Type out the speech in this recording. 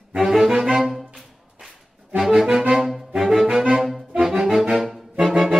(no speech)